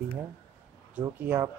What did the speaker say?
है, जो कि आप।